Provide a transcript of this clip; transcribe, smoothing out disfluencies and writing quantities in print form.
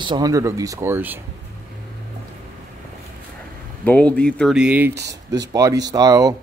100 of these cars. The old E38s, this body style.